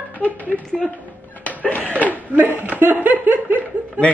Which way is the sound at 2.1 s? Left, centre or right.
Right.